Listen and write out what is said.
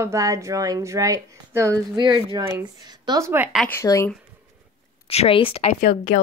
Bad drawings, right? Those weird drawings. Those were actually traced. I feel guilty.